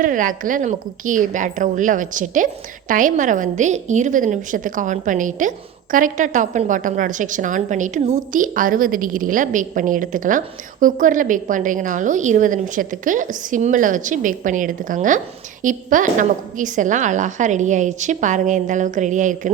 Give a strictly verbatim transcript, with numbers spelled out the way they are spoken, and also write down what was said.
ரேக்கில் நம்ம குக்கி பேட்டரை உள்ளே வச்சுட்டு டைமரை வந்து இருபது நிமிஷத்துக்கு ஆன் பண்ணிவிட்டு கரெக்டாக top and bottom rod section on பண்ணிவிட்டு நூற்றி அறுபது டிகிரியில் பேக் பண்ணி எடுத்துக்கலாம். குக்கரில் பேக் பண்ணுறீங்கனாலும் இருபது நிமிஷத்துக்கு சிம்மில் வச்சு பேக் பண்ணி எடுத்துக்கோங்க. இப்போ நம்ம குக்கீஸ் எல்லாம் அழகாக ரெடி ஆயிடுச்சு. பாருங்கள் எந்த அளவுக்கு ரெடி ஆயிருக்குன்னு.